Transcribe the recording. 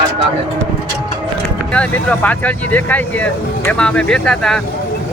મિત્રો, પાછળ જે દેખાય છે એમાં અમે બેઠા હતા.